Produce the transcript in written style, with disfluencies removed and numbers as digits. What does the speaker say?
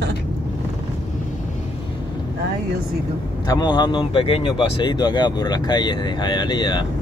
Ay, Diosito. Estamos dando un pequeño paseíto acá por las calles de Hialeah.